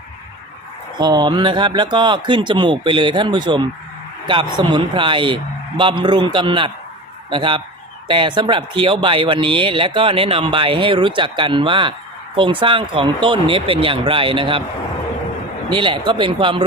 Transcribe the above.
หอมนะครับ แล้วก็ขึ้นจมูกไปเลยท่านผู้ชม กับสมุนไพรบำรุงกำหนัด นะครับ แต่สำหรับเคี้ยวใบวันนี้และก็แนะนำใบให้รู้จักกันว่าโครงสร้างของต้นนี้เป็นอย่างไรนะครับ นี่แหละก็เป็นความ